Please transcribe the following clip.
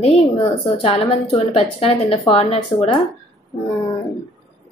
So చాలా మంది చూడండి పచ్చిగానే తిన్న ఫారినర్స్ కూడా.